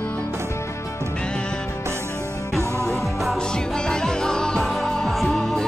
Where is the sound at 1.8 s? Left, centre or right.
Right.